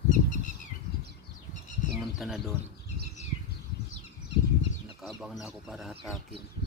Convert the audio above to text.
Pumunta na doon. Nakaabang na ako para hatakin.